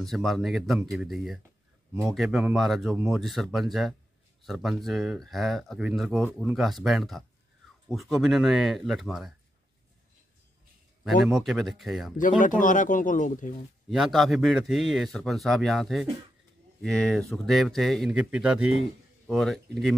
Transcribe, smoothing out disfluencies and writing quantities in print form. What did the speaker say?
से मारने की धमकी भी दी है। मौके पे हमारा जो मौजी सरपंच है अकविंदर कौर, उनका हस्बैंड था, उसको भी इन्होंने लठ मारा है। मैंने मौके पे देखा है यहाँ। जब लठ मारा कौन कौन लोग थे वहाँ? यहाँ काफ़ी भीड़ थी। ये सरपंच साहब यहाँ थे, ये सुखदेव थे, इनके पिता थी और इनकी।